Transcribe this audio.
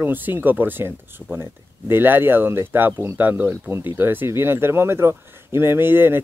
Un 5%, suponete, del área donde está apuntando el puntito. Es decir, viene el termómetro y me mide en